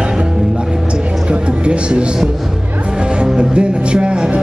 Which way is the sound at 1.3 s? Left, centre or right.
Right.